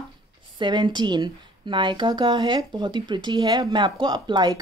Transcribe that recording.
17 नायका का है, बहुत ही प्रिटी है। मैं आपको अप्लाई।